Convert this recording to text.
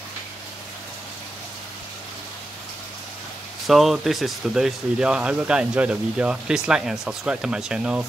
So this is today's video. I hope you guys enjoyed the video. Please like and subscribe to my channel.